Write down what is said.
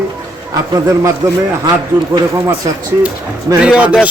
আপনাদের মাধ্যমে হাত জোর করে ক্ষমা চাচ্ছি। প্রিয়।